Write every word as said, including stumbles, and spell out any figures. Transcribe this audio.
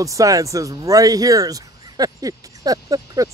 Sign says right here is where you get the